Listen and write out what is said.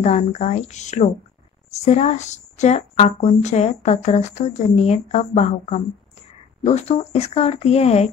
निदान का एक श्लोक, सिराश्च आकुंचय तत्रस्थो जनयेद अवबाहुकम। दोस्तों, इसका अर्थ यह है।